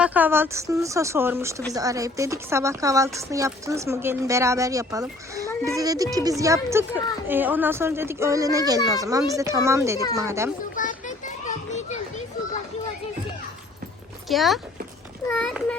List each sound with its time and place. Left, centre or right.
0.0 s speech: centre
10.6 s children playing: left
14.3 s a child's voice: centre